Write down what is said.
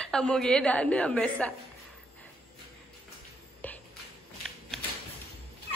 Amo ge da ne mesa.